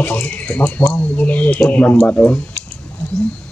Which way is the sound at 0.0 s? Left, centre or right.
Left.